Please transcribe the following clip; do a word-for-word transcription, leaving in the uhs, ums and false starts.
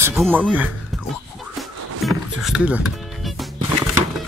Pomaluję. O kur... Chociaż tyle.